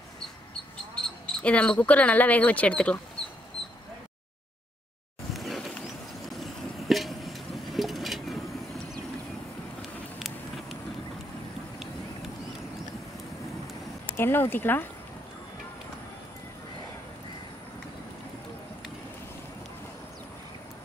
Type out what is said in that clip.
இதை நம்ம குக்கரில் நல்லா வேக வச்சு எடுத்துக்கலாம். எண்ணெய் ஊற்றிக்கலாம்.